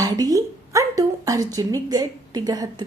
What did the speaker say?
Daddy అంటూ అర్జున్ని గట్టిగా హత్తుకుంది.